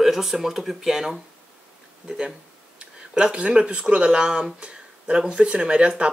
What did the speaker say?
Il rosso è molto più pieno, vedete? Quell'altro sembra più scuro dalla confezione, ma in realtà